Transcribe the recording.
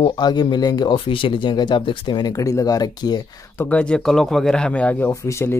वो आगे मिलेंगे ऑफिशियली। जी गाइस आप देखते हैं मैंने घड़ी लगा रखी है। तो गाइस ये क्लॉक वगैरह हमें आगे ऑफिशियली।